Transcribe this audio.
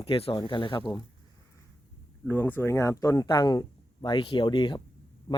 เกสรกันนะครับผม หลวงสวยงามต้นตั้งใบเขียวดีครับ